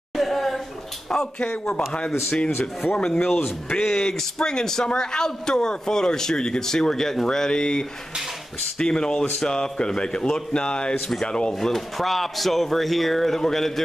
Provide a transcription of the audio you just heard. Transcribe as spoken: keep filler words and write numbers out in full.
Okay, we're behind the scenes at Forman Mills' big spring and summer outdoor photo shoot. You can see we're getting ready. We're steaming all the stuff, gonna make it look nice. We got all the little props over here that we're gonna do.